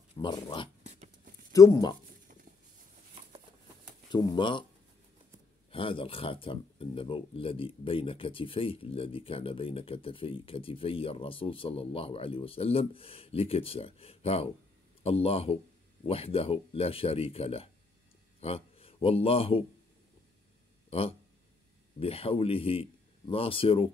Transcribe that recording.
مرة. ثم هذا الخاتم النبوي الذي بين كتفيه، الذي كان بين كتفي الرسول صلى الله عليه وسلم لكتفه، فهو الله وحده لا شريك له، ها، والله بحوله ناصرك.